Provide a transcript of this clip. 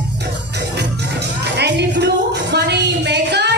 and ఇప్పుడు మన ఈ మెగా